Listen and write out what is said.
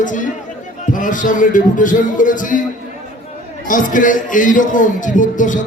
থানার সামনে ডেপুটেশন করেছি। আজকে এইরকম জীবদ্দশা।